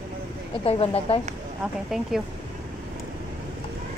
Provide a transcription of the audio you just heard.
Ito, ibanda tayo. Okay, thank you.